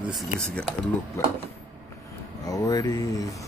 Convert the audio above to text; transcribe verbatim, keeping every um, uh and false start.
This is look like already.